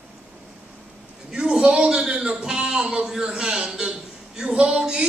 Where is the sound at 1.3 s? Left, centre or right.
Centre.